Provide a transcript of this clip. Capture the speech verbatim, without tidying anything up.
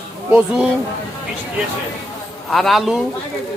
কচু আর আলু।